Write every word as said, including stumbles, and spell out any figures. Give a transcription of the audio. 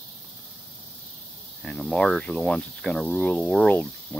And the martyrs are the ones that's gonna rule the world when